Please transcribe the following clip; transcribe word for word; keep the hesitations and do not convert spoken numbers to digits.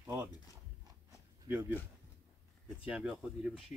بابا بیا بیا بیا. یه هم بیا خود ایره بشی.